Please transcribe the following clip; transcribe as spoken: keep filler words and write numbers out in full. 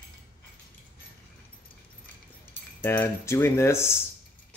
And doing this